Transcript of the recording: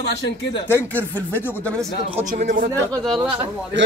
عشان كده. تنكر في الفيديو قدام الناس انت ما بتاخدش مني مرتب. ناخد والله.